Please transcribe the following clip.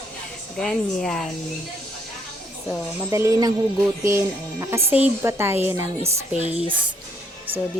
Ganyan. So, madali nang hugutin. O, nakasave pa tayo ng space. So,